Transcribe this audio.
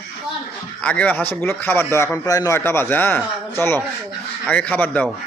আগে হাঁসগুলো খাবার দাও, এখন প্রায় 9টা বাজে। হ্যাঁ চলো আগে খাবার দাও।